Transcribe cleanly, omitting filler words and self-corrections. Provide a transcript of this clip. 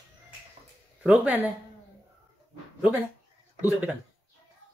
Frock पहनना है, frock पहनना है, दूसरे कपड़े पहन।